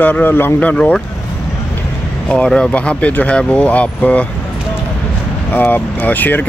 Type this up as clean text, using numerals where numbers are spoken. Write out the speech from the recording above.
लॉन्गडन road, और वहाँ पे जो है वो आप शेयर।